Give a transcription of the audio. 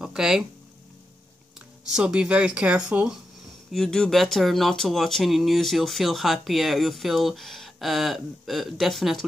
Okay, so be very careful. You do better not to watch any news. You'll feel happier. You'll feel definitely.